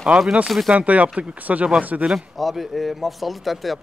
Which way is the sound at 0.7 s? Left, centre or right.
Right.